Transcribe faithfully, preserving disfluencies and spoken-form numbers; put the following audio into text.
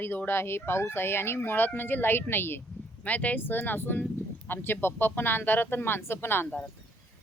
जोडा आहे, पाऊस आहे आणि मुळात म्हणजे लाईट नाही आहे. माहीत आहे, सण असून आमचे बाप्पा पण अंधारात आणि माणसं पण अंधारात.